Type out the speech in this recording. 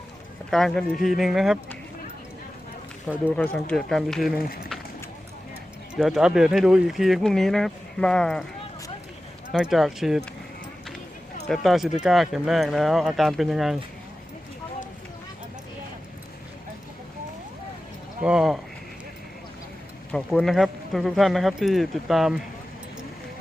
อาการกันอีกทีหนึ่งนะครับ คอยดูคอยสังเกตกันอีกทีหนึ่ง เดี๋ยวจะอัปเดตให้ดูอีกทีพรุ่งนี้นะครับว่า หลังจากฉีด แอสตราเซเนกาเข็มแรกแล้วอาการเป็นยังไง ก็ ขอบคุณนะครับ ทุกๆท่านนะครับที่ติดตาม